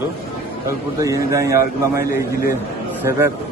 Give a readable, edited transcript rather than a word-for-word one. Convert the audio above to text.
Tabii burada yeniden yargılama ile ilgili sebep